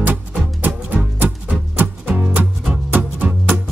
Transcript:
(no speech)